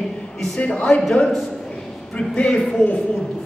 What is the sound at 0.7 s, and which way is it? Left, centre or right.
Speech, left.